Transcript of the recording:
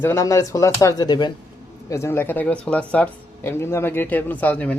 যখন আপনার সোলার চার্জে দেবেন, এর জন্য লেখা থাকবে সোলার চার্জ, এখন কিন্তু আপনার গ্রিড থেকে কোনো চার্জ নেবেন।